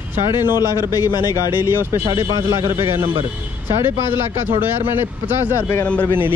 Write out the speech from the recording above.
9.5 लाख रुपए की मैंने गाड़ी ली है, उस पर 5.5 लाख रुपए का नंबर, 5.5 लाख का छोड़ो यार, मैंने 50,000 रुपये का नंबर भी नहीं लिया।